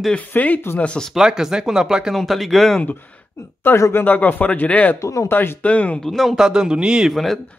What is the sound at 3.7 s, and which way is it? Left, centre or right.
Speech, left.